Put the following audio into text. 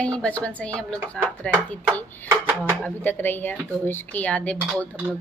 बचपन से ही हम लोग साथ रहती थी और अभी तक रही है, तो इसकी यादें बहुत हम लोग।